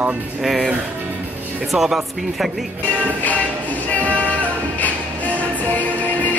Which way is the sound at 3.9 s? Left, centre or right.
Left.